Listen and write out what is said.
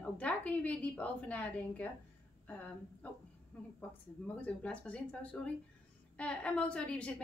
Ook daar kun je weer diep over nadenken. Oh, ik pakte Moto in plaats van Zinto, sorry. En Moto die zit